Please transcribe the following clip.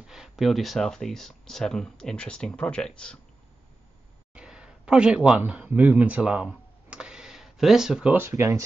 build yourself these 7 interesting projects. Project 1, Movement Alarm. For this, of course, we're going